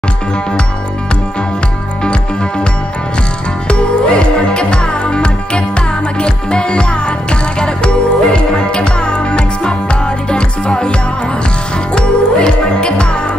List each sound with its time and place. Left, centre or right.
3.6 s music: left